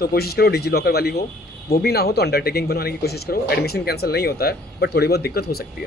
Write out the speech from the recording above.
तो कोशिश करो डिजी लॉकर वाली हो, वो भी ना हो तो अंडरटेकिंग बनवाने की कोशिश करो। एडमिशन कैंसिल नहीं होता है, बट थोड़ी बहुत दिक्कत हो सकती है।